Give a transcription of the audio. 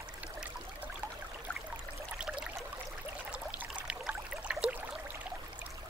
(no speech)